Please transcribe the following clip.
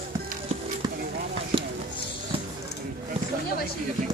Panorama.